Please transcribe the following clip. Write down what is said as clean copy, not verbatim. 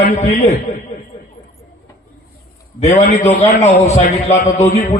पाणी पिले. देवानी दोघांना हो सांगितलं. आता दोघी पुढे.